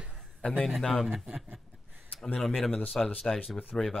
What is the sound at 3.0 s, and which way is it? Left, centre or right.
Gasp, centre.